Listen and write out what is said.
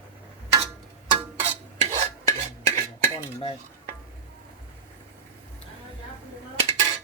ข้นได้